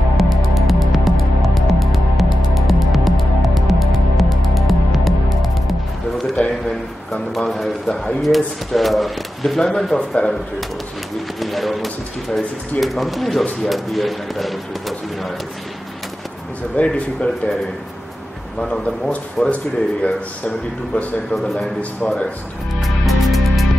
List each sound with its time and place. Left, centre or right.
0.2 s music: centre
6.4 s a sound: left
7.1 s speech: centre
9.9 s speech: centre
11.3 s speech: centre
16.7 s speech: centre
18.6 s a man's voice: centre
22.8 s music: centre